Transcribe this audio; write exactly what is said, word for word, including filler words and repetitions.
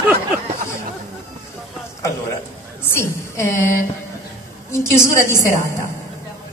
Allora. Sì, eh, in chiusura di serata.